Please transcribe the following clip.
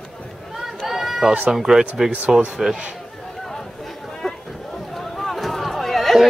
There are some great big swordfish.